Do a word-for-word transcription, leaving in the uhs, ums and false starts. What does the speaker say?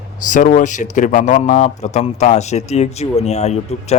सर्व शेतकरी बांधवांना प्रथमतः शेती एक जीवन या यूट्यूब.